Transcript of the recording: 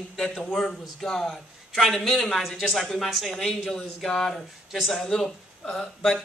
That the Word was God. Trying to minimize it, just like we might say an angel is God, or just a little, but.